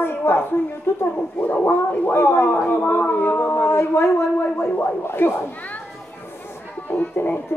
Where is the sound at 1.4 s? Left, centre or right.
Left.